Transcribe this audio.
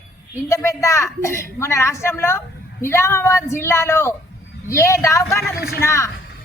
ఇంత పెద్ద మన రాష్ట్రంలో నిజామాబాద్ జిల్లాలో ఏ దవాఖాన చూసినా